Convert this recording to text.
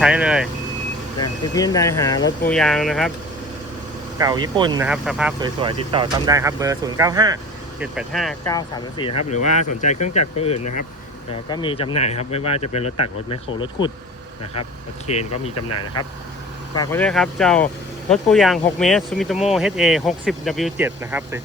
ใช้เลย นะพี่ๆได้หารถปูยางนะครับ เก่าญี่ปุ่นนะครับ สภาพสวยๆ ติดต่อต้อมได้ครับเบอร์ 095 785 9334 นะครับ หรือว่าสนใจเครื่องจักรตัวอื่นนะครับเราก็มีจำหน่ายครับ ไม่ว่าจะเป็นรถตักรถแมคโครรถขุดนะครับรถเครนก็มีจำหน่ายนะครับ ฝากไว้ด้วยครับเจ้ารถปูยาง 6 เมตรซูมิโตโม HA 60W7 นะครับ.